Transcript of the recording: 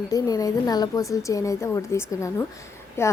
నేనైతే నల్లపూసల చైన్ అయితే ఒకటి తీసుకున్నాను.